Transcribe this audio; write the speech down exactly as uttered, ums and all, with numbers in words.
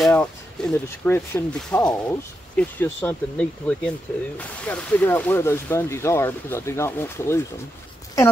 Out in the description because it's just something neat to look into. Got to figure out where those bungees are because I do not want to lose them. And I